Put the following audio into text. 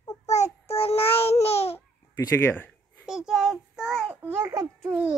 ऊपर तो नहीं। पीछे क्या है? पीछे तो ये कच्चू।